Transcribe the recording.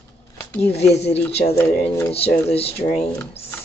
You visit each other in each other's dreams.